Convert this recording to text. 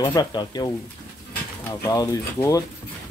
Mais pra cá, aqui é a vala do esgoto.